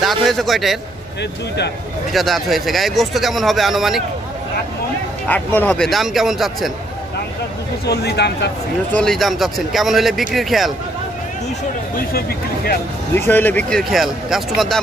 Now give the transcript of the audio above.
দাঁত হয়েছে কয়টার? দুইটা। দুইটা দাঁত হয়েছে। গায়ে গোস্ত কেমন হবে আনুমানিক? 8 মণ হবে। দাম কেমন চাচ্ছেন? 240 দাম চাচ্ছি। 240 দাম চাচ্ছেন। কেমন হলে বিক্রির খেয়াল? 200 বিক্রির খেয়াল। 200 হলে বিক্রির খেয়াল। কাস্টমার দাম।